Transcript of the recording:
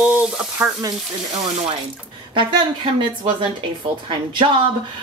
Old apartments in Illinois. Back then, Chemnitz wasn't a full-time job.